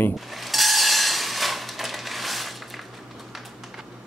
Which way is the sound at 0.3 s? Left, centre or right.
Centre.